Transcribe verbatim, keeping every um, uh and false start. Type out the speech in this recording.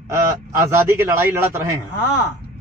आजादी की लड़ाई लड़त रहे हैं। हाँ।